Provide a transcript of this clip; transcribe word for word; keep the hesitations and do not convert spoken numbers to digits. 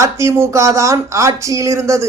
அதிமுக தான் ஆட்சியில் இருந்தது.